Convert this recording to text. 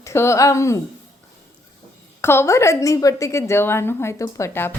તો આમ ખબર જ નહીં પડતી કે જવાનું હોય તો ફટાફટ.